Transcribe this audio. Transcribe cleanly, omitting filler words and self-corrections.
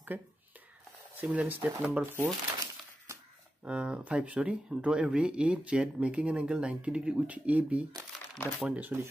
Okay. Similarly, step number 4, 5, sorry, draw a ray AZ making an angle 90 degree with AB, the point. Sorry.